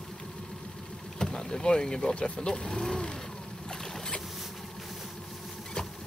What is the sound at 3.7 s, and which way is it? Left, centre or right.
Boat, centre.